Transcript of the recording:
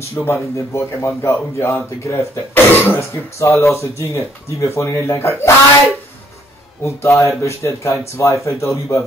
Schlummern in den Pokémon gar ungeahnte Kräfte. Es gibt zahllose Dinge, die wir von ihnen lernen können. Nein! Und daher besteht kein Zweifel darüber,